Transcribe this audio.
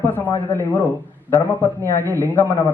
ಸಮಾಜದಲ್ಲಿ ಇವರು ಧರ್ಮಪತ್ನಿಯಾಗಿ ಲಿಂಗಮ್ಮನವರ.